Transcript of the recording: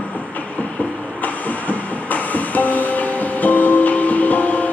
(no speech)